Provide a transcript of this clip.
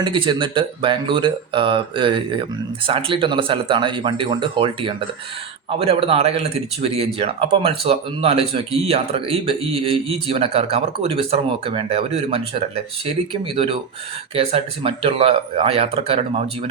മണിക്ക് ചെന്നിട്ട് ബാംഗ്ലൂർ സാറ്റലൈറ്റ് എന്നുള്ള സ്ഥലത്താണ് ഈ വണ്ടി കൊണ്ട് ഹോൾട്ട് ചെയ്യേണ്ടത്. അവരവിടെ 6:15 തിരിച്ചു വരികയും ചെയ്യണം. അപ്പോൾ ഒന്ന് ആലോചിച്ച് നോക്കി, ഈ യാത്ര ഈ ഈ ഈ ജീവനക്കാർക്ക് അവർക്ക് ഒരു വിശ്രമമൊക്കെ വേണ്ടേ? അവരൊരു മനുഷ്യരല്ലേ? ശരിക്കും ഇതൊരു KSRTC മറ്റുള്ള ആ യാത്രക്കാരോടും ആ ജീവന.